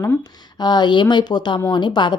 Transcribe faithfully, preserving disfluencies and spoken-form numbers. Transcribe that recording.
మనం ఏమైపోతామో అని బాధ.